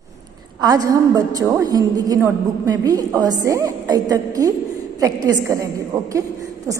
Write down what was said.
आज हम बच्चों हिंदी की नोटबुक में भी अ से ऐ तक की प्रैक्टिस करेंगे। ओके, तो।